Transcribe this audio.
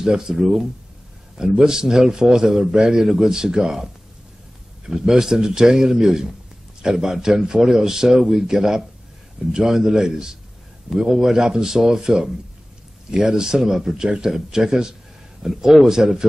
Left the room, and Winston held forth over a brandy and a good cigar. It was most entertaining and amusing. At about 10:40 or so, we'd get up and join the ladies. We all went up and saw a film. He had a cinema projector at Chequers and always had a film.